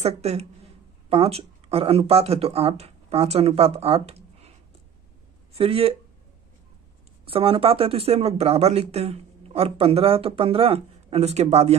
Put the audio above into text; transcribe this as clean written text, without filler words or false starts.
सकते हैं, 5 और अनुपात है तो 8, 5:8। फिर ये समानुपात है तो इसे हम लोग बराबर लिखते हैं, और 15 है तो 15, एंड उसके बाद।